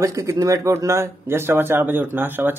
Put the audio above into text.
बज के कितने मिनट पर उठना है? जस्ट 4:15 बजे उठना है।